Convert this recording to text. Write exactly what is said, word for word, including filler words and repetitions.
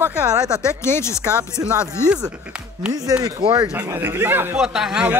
Pra caralho, tá até quente o escape, você não avisa? Misericórdia. Pô, tá ralando.